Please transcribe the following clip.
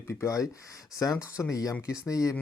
PPI сенсорний, ємкісний.